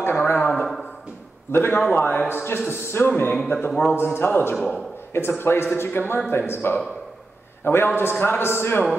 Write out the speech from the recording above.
Around living our lives just assuming that the world's intelligible. It's a place that you can learn things about. And we all just kind of assume.